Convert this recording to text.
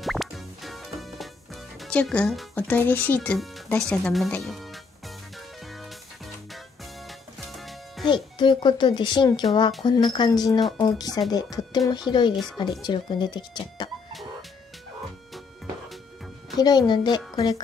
チューくん、おトイレシート出しちゃダメだよ。はい、ということで新居はこんな感じの大きさでとっても広いです。あれ、チロくん出てきちゃった。広いのでこれか